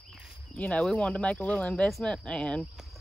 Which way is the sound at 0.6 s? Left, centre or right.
Centre.